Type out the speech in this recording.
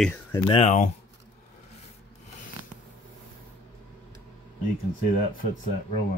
And now you can see that fits that real